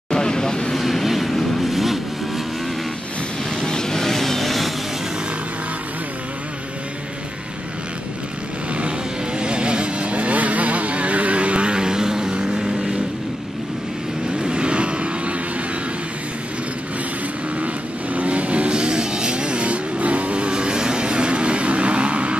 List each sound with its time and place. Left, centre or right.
0.1 s vehicle: left
0.7 s vehicle: centre
3.6 s vehicle: left; by 4.7 s centre
9.4 s vehicle: right
14.4 s vehicle: right
18.1 s vehicle: right
18.7 s vehicle: right